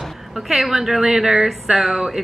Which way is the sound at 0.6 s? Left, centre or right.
Centre.